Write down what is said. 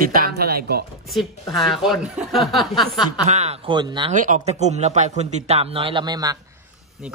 ติดตามเท่าไหร่เกาะ 15 คน 15 คนนะ เฮ้ย ออกแต่กลุ่มเราไป คนติดตามน้อยเราไม่มัก